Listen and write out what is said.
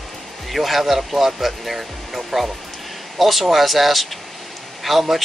You'll have that applaud button there, no problem. Also, I was asked how much